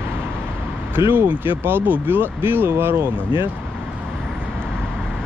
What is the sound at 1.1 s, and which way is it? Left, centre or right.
Speech, right.